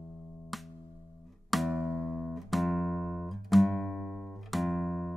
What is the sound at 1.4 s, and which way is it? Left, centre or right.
Music, centre.